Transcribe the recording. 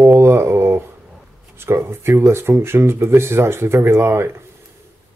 Or it's got a few less functions, but this is actually very light.